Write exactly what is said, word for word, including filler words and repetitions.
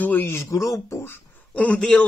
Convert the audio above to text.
Dois grupos, um deles.